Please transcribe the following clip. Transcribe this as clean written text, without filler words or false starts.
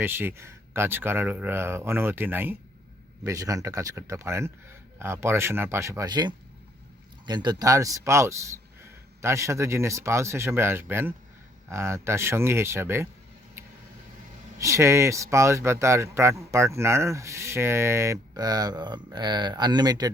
বেশি কাজ করার অনুমতি নাই, 20 ঘন্টা কাজ করতে পারেন পড়াশোনার পাশাপাশি। কিন্তু তার স্পাউস, তার সাথে যিনি স্পাউস হিসেবে আসবেন, তার সঙ্গী হিসাবে, সে স্পাউস বা তার পার্টনার, সে আনলিমিটেড।